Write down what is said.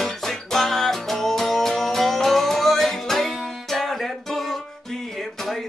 Music, white boy. Lay down that boogie and play.